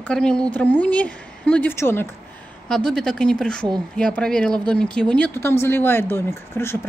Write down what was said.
Кормила утром Муни, ну, девчонок. А Добби так и не пришел. Я проверила, в домике его нет, но там заливает домик. Крыша.